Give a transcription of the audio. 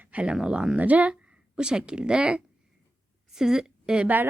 Falan olanları bu şekilde. Sizi Berra.